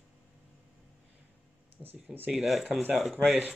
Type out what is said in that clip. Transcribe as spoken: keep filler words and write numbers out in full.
As you can see there, it comes out a greyish.